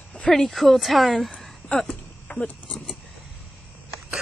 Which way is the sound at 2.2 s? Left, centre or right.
Left.